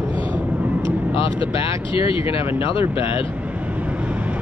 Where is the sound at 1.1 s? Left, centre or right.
Left.